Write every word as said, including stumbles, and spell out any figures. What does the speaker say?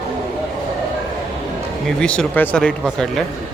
मी वीस रुपयाचा रेट पकडला आहे.